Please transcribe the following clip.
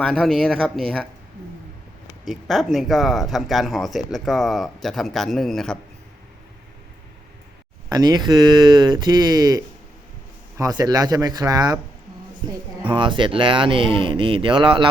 มาณเท่านี้นะครับนี่ฮะ อีกแป๊บหนึ่งก็ทำการห่อเสร็จแล้วก็จะทำการนึ่งนะครับ อันนี้คือที่ ห่อเสร็จแล้วใช่ไหมครับ เสร็จ ห่อเสร็จแล้วนี่เดี๋ยวเรา